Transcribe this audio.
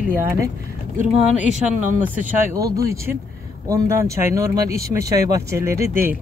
Yani. Irmağın eş anlamlısı çay olduğu için ondan çay. Normal içme çay bahçeleri değil.